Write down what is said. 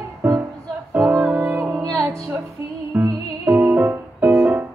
Are falling at your feet.